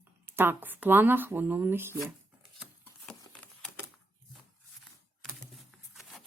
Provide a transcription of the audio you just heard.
Так, в планах воно в них є.